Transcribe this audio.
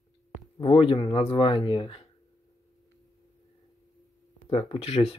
Вводим название. Так, путешествие.